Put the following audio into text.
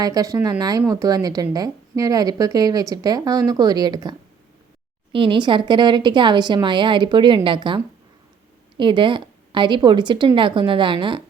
കഷ്ണം നന്നായി മൂത്ത് വന്നിട്ടുണ്ട്. ഇനി ഒരു അരിപ്പക്കയിൽ വെച്ചിട്ട് അതൊന്ന് കോരിയെടുക്കാം. ഇനി ശർക്കര വരട്ടിക്ക് ആവശ്യമായ അരിപ്പൊടി ഉണ്ടാക്കാം. ഇത് അരി പൊടിച്ചിട്ടുണ്ടാക്കുന്നതാണ്.